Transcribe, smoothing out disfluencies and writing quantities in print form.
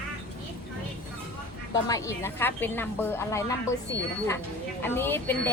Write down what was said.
ต่อมาอีกนะคะ เป็น number อะไร number 4นะคะ อันนี้เป็นแด